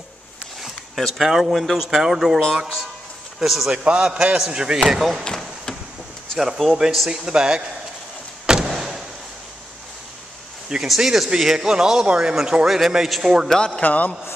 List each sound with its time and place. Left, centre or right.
0.6 s a sound: centre
1.2 s a man's voice: centre
3.7 s a man's voice: centre
5.2 s a sound: centre
6.3 s a man's voice: centre
8.6 s a sound: centre
11.0 s a man's voice: centre
13.5 s speech: centre
13.8 s a man's voice: left